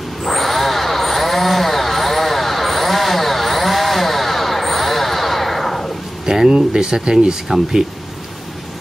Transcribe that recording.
Then the setting is complete.